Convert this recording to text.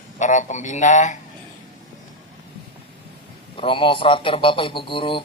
Para pembina, Romo, Frater, Bapak Ibu Guru,